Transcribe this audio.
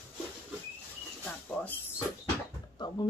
Tapos, ito,